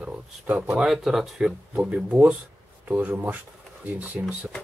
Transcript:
Файтер от фирмы Бобби Босс, тоже масштаб 1,70.